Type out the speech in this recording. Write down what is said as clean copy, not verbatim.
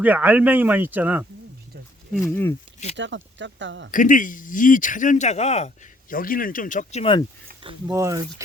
이게 알맹이만 있잖아. 진짜 응. 작다. 근데 이 차전자가 여기는 좀 적지만 뭐.